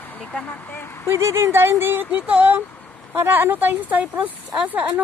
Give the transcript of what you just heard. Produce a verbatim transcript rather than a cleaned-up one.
Halika na, te. Pwede din tayo dito, oh. Para ano tayo sa Cyprus, ah, sa ano.